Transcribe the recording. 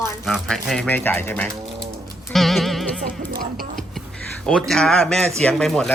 เอาให้แม่จ่ายใช่ไหม โอ้จ้าแม่เสียงไปหมดแล้ว